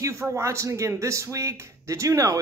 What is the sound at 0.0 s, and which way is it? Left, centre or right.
Speech, right.